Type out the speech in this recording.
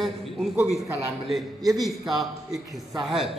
उनको भी इसका लाभ मिले, ये भी इसका एक हिस्सा है।